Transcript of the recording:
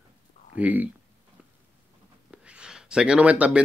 Y sé que no me estás viendo.